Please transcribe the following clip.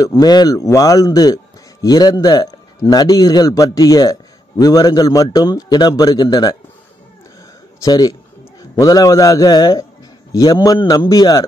மேல் வாழ்ந்து இறந்த நடிகர்கள் பற்றிய விவரங்கள் மட்டும் இடம்பெறுகின்றன. சரி, முதலாவதாக எம்.என். நம்பியார்.